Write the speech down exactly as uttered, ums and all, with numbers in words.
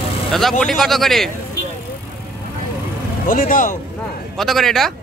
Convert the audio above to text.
দাদা বটি কত করে? বলি দাও। কত করে এটা?